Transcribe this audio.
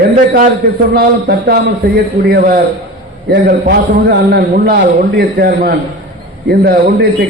எந்த காரியத்தை சொன்னாலும் தட்டாமல் செய்யக்கூடியவர் எங்கள் பாசமிகு அண்ணன் முன்னாள் ஒன்றிய சேர்மன், இந்த ஒன்றியத்தை.